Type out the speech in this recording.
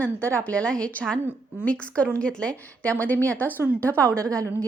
नंतर आपल्याला हे छान मिक्स करून घेतलंय. त्यामध्ये मी आता सुंठ पावडर घालून.